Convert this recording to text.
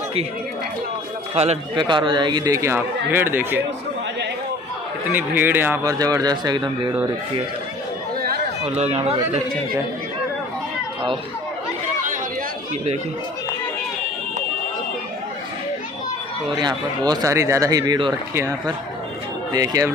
की हालत बेकार हो जाएगी। देखिए आप भीड़ देखिए, इतनी भीड़ यहाँ पर, ज़बरदस्त एकदम भीड़ हो रखी है और लोग यहाँ पर बैठते अच्छे होते हैं। आओ ये देखिए, और यहाँ पर बहुत सारी ज़्यादा ही भीड़ हो रखी है यहाँ पर। देखिए अब।